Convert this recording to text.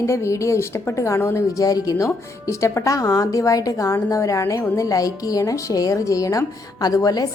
എന്റെ വീഡിയോ ഇഷ്ടപ്പെട്ട് കാണുമെന്ന് വിചാരിക്കുന്നു. ഇഷ്ടപ്പെട്ട ആദ്യമായിട്ട് കാണുന്നവരാണെ ഒന്ന് ലൈക്ക് ചെയ്യണം, ഷെയർ ചെയ്യണം, അതുപോലെ.